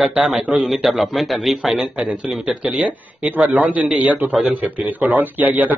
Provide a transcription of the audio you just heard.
करता है Micro Unit Development and Refinance Agency Limited के लिए। It was launch in the year 2015। इसको लॉन्च किया गया था।